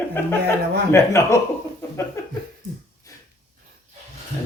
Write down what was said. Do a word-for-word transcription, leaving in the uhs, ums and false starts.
แม่ระวัง แล่นเอา